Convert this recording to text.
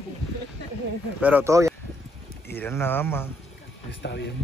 Pero todo bien. Miren nada más. Está bien.